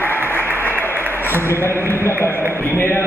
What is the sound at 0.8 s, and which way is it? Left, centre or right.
Applause, right.